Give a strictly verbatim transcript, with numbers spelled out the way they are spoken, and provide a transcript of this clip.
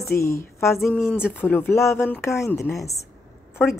Fuzzy. Fuzzy means full of love and kindness. For